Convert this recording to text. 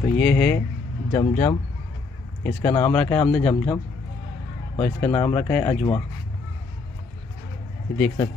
तो ये है जमजम, इसका नाम रखा है हमने जमजम और इसका नाम रखा है अजवा। ये देख सकते।